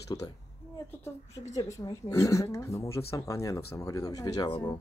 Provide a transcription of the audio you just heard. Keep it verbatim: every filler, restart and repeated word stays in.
Tutaj. Nie, to to gdzie byśmy ich mieli szukać, no? No może w sam... A nie, no w samochodzie to byś wiedziała, bo...